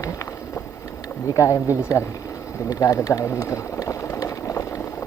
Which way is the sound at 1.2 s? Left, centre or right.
Left.